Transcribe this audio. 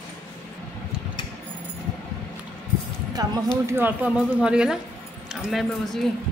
କାମ ସବୁ ଟିକେ ଅଳ୍ପ ବହୁତ ସରିଗଲା। ଆମେ ଏବେ ବସିକି।